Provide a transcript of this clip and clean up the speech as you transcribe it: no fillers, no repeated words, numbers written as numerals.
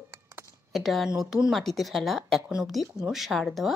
এটা নতুন মাটিতে ফেলা, এখন অবধি কোনো সার দেওয়া।